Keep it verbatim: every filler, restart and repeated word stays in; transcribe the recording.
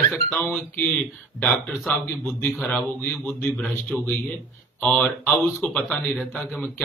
सकता हूं कि डॉक्टर साहब की बुद्धि खराब हो गई, बुद्धि भ्रष्ट हो गई है और अब उसको पता नहीं रहता कि मैं क्या।